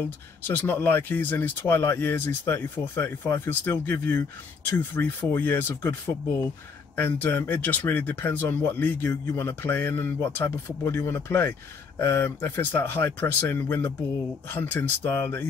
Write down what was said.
So it's not like he's in his twilight years, he's 34, 35. He'll still give you 2, 3, 4 years of good football. And it just really depends on what league you want to play in and what type of football you want to play. If it's that high pressing, win the ball, hunting style that